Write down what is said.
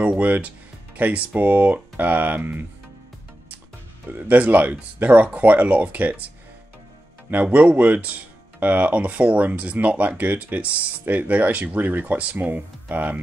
Wilwood, K-Sport, there's loads. There are quite a lot of kits. Now, Wilwood on the forums is not that good. They're actually really, really quite small.